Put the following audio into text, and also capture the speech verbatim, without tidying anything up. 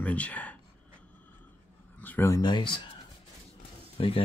Image looks really nice. What you guys